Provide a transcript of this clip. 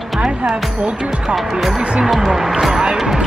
I have Folgers coffee every single morning, so I